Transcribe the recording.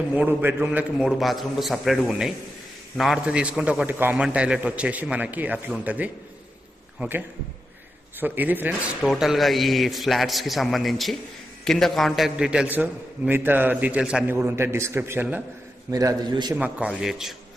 3 బెడ్రూమ్లకి 3 బాత్రూమ్లు సపరేట్గా ఉన్నాయి. నార్త్ తీసుకుంటే ఒకటి కామన్ టాయిలెట్ వచ్చేసి మనకి అట్లుంటుంది. ఓకే, సో ఇది ఫ్రెండ్స్ టోటల్గా ఈ ఫ్లాట్స్కి సంబంధించి. కింద కాంటాక్ట్ డీటెయిల్స్, మిగతా డీటెయిల్స్ అన్నీ కూడా ఉంటాయి డిస్క్రిప్షన్లో, మీరు అది చూసి మాకు కాల్ చేయొచ్చు.